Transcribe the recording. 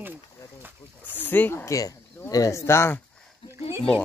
Sí que está bonito.